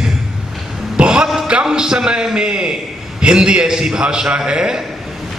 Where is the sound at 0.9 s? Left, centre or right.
Right.